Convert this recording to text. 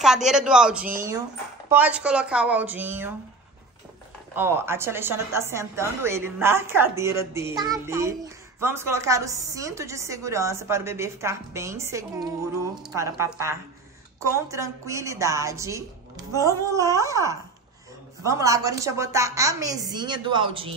Cadeira do Aldinho. Pode colocar o Aldinho. Ó, a tia Alexandra tá sentando ele na cadeira dele. Vamos colocar o cinto de segurança para o bebê ficar bem seguro, para papar com tranquilidade. Vamos lá! Vamos lá, agora a gente vai botar a mesinha do Aldinho.